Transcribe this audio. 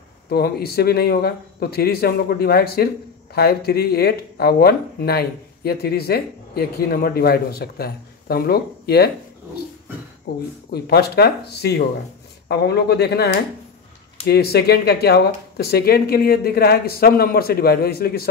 तो हम इससे भी नहीं होगा। तो 3 से हम लोग को डिवाइड सिर्फ 5 3 8 और 1 9, ये 3 से एक ही नंबर डिवाइड हो सकता है। तो हम लोग ये फर्स्ट का सी होगा। अब हम लोग को देखना है कि सेकेंड का क्या होगा। तो सेकेंड के लिए दिख रहा है कि सब नंबर से डिवाइड होगा, इसलिए कि।